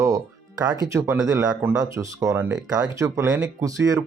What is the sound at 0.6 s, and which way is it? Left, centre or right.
Speech, right.